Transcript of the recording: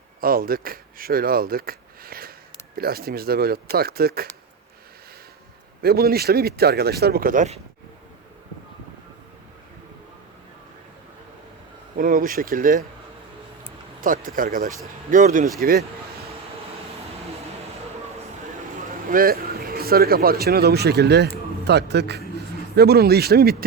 Aldık. Şöyle aldık. Plastiğimizi de böyle taktık. Ve bunun işlemi bitti arkadaşlar. Bu kadar. Bunu da bu şekilde taktık arkadaşlar. Gördüğünüz gibi. Ve sarı kapakçığını da bu şekilde taktık. Ve bunun da işlemi bitti.